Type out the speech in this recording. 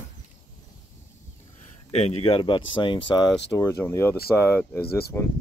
And you got about the same size storage on the other side as this one.